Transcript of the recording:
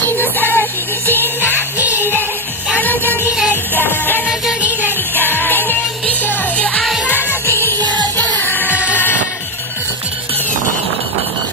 犬騒ぎにしないで。彼女になりたい、彼女になりたい。美少女 I wanna be your girl。